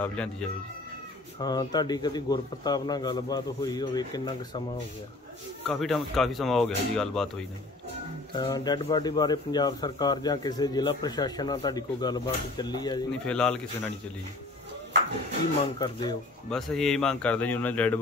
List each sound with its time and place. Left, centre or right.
0.0 s speech: centre
1.4 s speech: centre
5.7 s speech: centre
8.4 s speech: centre
13.3 s speech: centre
15.8 s speech: centre
16.4 s speech: centre